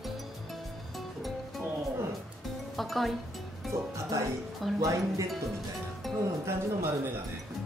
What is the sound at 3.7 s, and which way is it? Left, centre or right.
Speech, right.